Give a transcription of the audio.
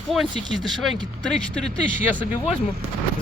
Японці якісь дешевенькі, 3-4 тисячі я собі возьму.